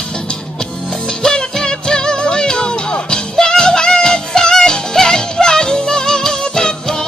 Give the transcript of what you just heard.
When I came to you, now it's I can run.